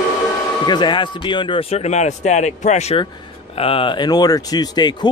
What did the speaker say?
Because it has to be under a certain amount of static pressure in order to stay cool.